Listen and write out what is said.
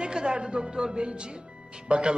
Ne kadardı doktor beyciğim? Bakalım.